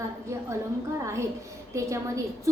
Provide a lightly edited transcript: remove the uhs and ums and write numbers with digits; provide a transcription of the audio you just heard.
जे अलंकार आहेत त्याच्यामध्ये.